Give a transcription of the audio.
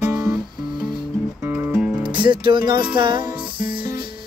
Si tú no estás.